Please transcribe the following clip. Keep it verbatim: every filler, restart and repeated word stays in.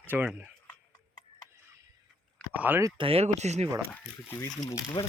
చూడండి, ఆల్రెడీ తయారుకు వచ్చేసినాయి కూడా. వీటిని ముగ్గు.